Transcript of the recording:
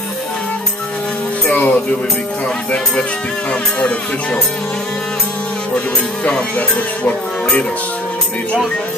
So do we become that which become artificial, or do we become that which what made us, nature?